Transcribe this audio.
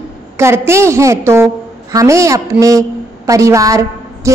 करते हैं तो हमें अपने परिवार के।